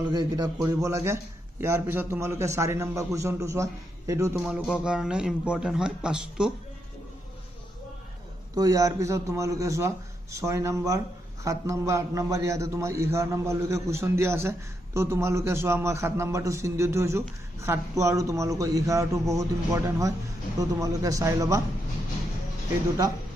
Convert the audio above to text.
তোমালোকে এইকেইটা কৰিব লাগে। ইয়াৰ পিছত তোমালোকে 4 নম্বৰ কুৱেশ্যনটো চোৱা, এইটো তোমালোকৰ কাৰণে ইম্পৰ্টেণ্ট হয়, পাঁচটো। তো ইয়াৰ পিছত তোমালোকে চোৱা 6 number, 7 number, 8 number, ইয়াতে তোমাৰ 11 নম্বৰলৈকে কুৱেশ্যন দিয়া আছে। তো তোমালোকে চোৱা, মই 7 নম্বৰটো চিন দি থৈছোঁ, 7টো আৰু তোমালোকৰ 11টো বহুত ইম্পৰ্টেণ্ট হয়। তো তোমালোকে চাই ল'বা এই দুটা।